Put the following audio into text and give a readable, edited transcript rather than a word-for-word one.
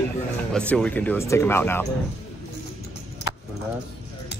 Let's see what we can do. Let's take them out now.